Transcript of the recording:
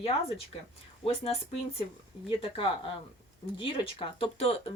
В'язочки. Ось на спинці є така дірочка, тобто.